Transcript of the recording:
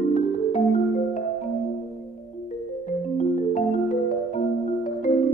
(no speech)